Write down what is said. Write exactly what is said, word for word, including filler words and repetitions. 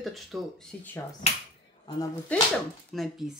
Этот что сейчас. А на вот этом написано.